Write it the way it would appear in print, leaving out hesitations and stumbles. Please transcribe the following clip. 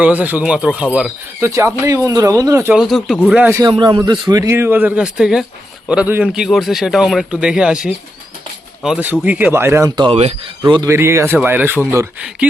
রয়েছে শুধুমাত্র খাবার, তো চাপ নেই বন্ধুরা। বন্ধুরা চলো তো একটু ঘুরে আসি আমরা আমাদের সুইট গিরিবাজের কাছ থেকে, ওরা দুজন কি করছে সেটাও আমরা একটু দেখে আসি। আমাদের সুখীকে বাইরে আনতে হবে, রোদ বেরিয়ে গেছে বাইরে সুন্দর। কি।